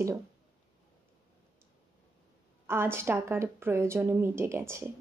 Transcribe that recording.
আজ টাকার প্রয়োজন মিটে গেছে।